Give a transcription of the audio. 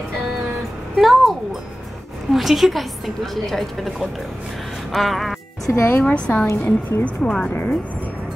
No! What do you guys think we should charge for the cold brew? Today we're selling infused waters.